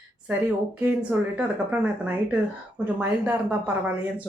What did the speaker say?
சரி ஓகேன்னு சொல்லிவிட்டு அதுக்கப்புறம் நேற்று நைட்டு கொஞ்சம் மைல்டாக இருந்தால் பரவாயில்லையேன்னு.